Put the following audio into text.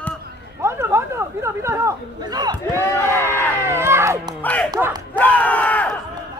바운드 바운드 밀어 밀어 형.